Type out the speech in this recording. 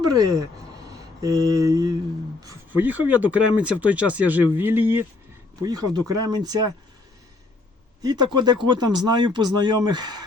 Добре. Поїхав я до Кременця, в той час я жив в Вілії, поїхав до Кременця. І тако декого там знаю по знайомих.